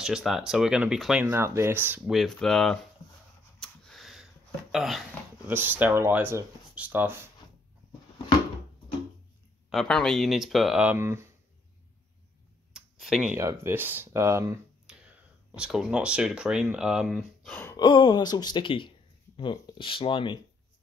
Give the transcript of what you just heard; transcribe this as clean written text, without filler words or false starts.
Just that. So we're going to be cleaning out this with the steriliser stuff. Apparently you need to put thingy over this. What's it called? Not Sudocrem. Oh, that's all sticky. Oh, slimy.